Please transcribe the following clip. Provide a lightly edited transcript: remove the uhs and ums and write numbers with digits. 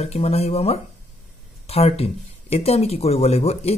কিমান আহিব আমাৰ? 13। এতিয়া আমি কি কৰিব লাগিব? এই